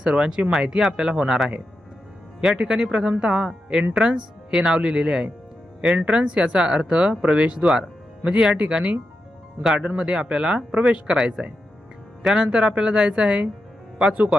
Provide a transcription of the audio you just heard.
सर्वांची माहिती आपल्याला होणार आहे. या ठिकाणी प्रथमतः एंट्रन्स हे नाव लिहिलेले आहे. एंट्रन्स याचा अर्थ प्रवेशद्वार, म्हणजे या ठिकाणी गार्डनमध्ये आपल्याला प्रवेश करायचा आहे. त्यानंतर आपल्याला जायचं आहे पाचुका.